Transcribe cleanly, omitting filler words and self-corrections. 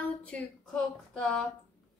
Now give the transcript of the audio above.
To cook the